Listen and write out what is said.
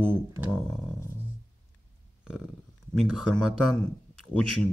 Мега Харматтан очень